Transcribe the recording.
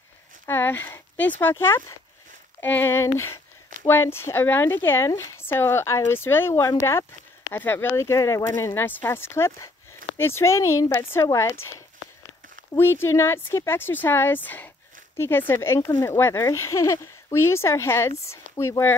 baseball cap and went around again. So I was really warmed up. I felt really good. I went in a nice fast clip. It's raining, but so what? We do not skip exercise because of inclement weather. We use our heads. We wear